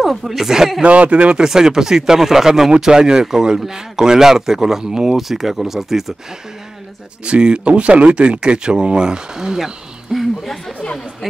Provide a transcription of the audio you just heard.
O sea, no, tenemos 3 años, pero sí, estamos trabajando muchos años con el arte, con la música, con los artistas. Apoyando a los artistas. Sí, un saludito en quechua, mamá. Ya.